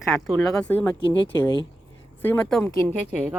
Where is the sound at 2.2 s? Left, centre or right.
Centre.